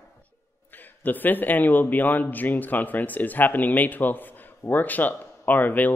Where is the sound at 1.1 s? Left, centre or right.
Left.